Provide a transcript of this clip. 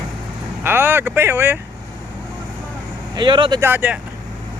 Kpeh weh. Ayo ro ta cha che.